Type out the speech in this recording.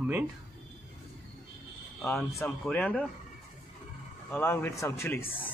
Mint and some coriander along with some chilies.